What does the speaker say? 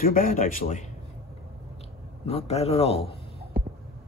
Too bad, actually. Not bad at all.